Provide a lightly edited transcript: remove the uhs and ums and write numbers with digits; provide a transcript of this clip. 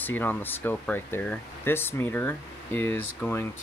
See it on the scope right there. This meter is going